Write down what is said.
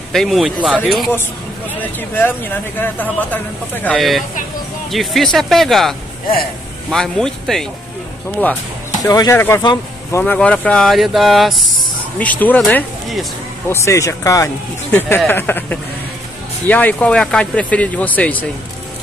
Tem muito lá, viu? Se ali no posto tiver, menina, a nega já tava batalhando pra pegar. É. Difícil é pegar. É. Mas muito tem. Vamos lá. Seu Rogério, agora vamos agora para a área das misturas, né? Isso. Ou seja, carne. É. E aí, qual é a carne preferida de vocês aí?